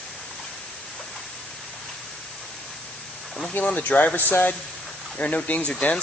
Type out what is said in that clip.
I'm looking on the driver's side. There are no dings or dents.